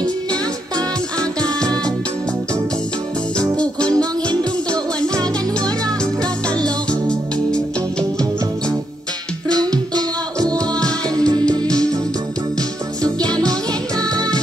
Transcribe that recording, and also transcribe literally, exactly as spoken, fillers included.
น้ำตามอากาศ ผู้คนมองเห็นรุ้งตัวอ้วนพากันหัวเราะเพราะตลก รุ้งตัวอ้วน สุขยามองเห็นมา